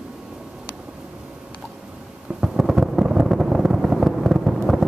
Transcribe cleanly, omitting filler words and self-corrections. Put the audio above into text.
(no speech)